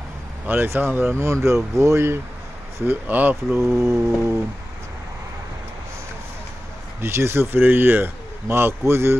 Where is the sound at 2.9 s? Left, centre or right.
Right.